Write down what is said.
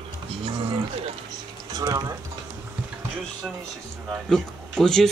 それはね、ジュースに脂質ないでしょ。